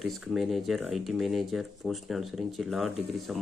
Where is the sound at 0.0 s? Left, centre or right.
Centre.